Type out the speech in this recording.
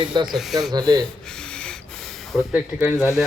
एकदा सत्कार झाले, प्रत्येक ठिकाणी झाले.